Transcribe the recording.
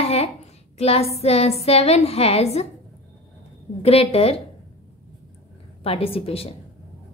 है? Class 7 has greater participation.